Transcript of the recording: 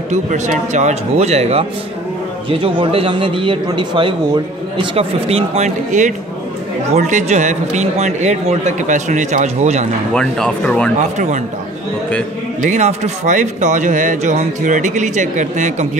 2% charge हो जाएगा। ये जो वोल्टेज हमने दी है 25 वोल्ट, इसका 15.8 वोल्टेज जो है 15.8 वोल्ट तक कैपेसिटर ने चार्ज हो जाना है। After one tau. Okay. लेकिन आफ्टर 5 टॉ जो है, जो हम थियोरेटिकली चेक करते हैं, कंप्लीट।